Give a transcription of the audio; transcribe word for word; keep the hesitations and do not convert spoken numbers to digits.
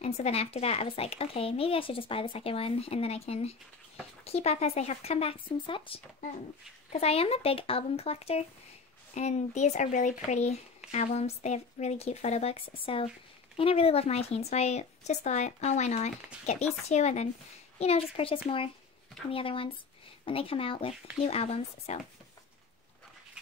And so then after that, I was like, okay, maybe I should just buy the second one, and then I can keep up as they have comebacks and such. Um, because I am a big album collector, and these are really pretty albums. They have really cute photo books, so, and I really love My Teen, so I just thought, oh, why not get these two, and then, you know, just purchase more and the other ones when they come out with new albums, so.